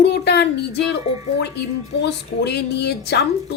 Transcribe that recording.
পুরোটা নিজের ওপর ইম্পোজ করে নিয়ে জাম্প টু।